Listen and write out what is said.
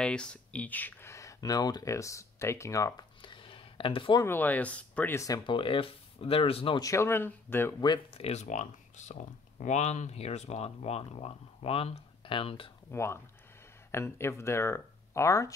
Space each node is taking up. And the formula is pretty simple. If there is no children, the width is 1. So 1, here's 1, 1, 1, 1, and 1. And if there are